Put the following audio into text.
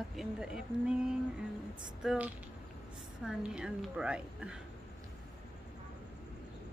In the evening and it's still sunny and bright.